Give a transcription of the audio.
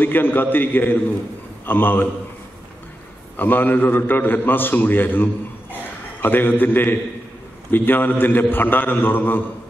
ചോദിക്കാൻ കാത്തിരിക്കുകയായിരുന്നു അമ്മാവൻ. അമ്മാവനൊരു റിട്ടയർഡ് ഹെഡ് മാസ്റ്ററും കൂടിയായിരുന്നു. അദ്ദേഹത്തിന്റെ വിജ്ഞാനത്തിന്റെ ഭണ്ഡാരം തുറന്ന്.